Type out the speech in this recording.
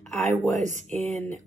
I was in